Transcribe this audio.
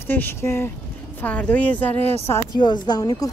گفتش که فردا یه ذره ساعت 11:30 گفت.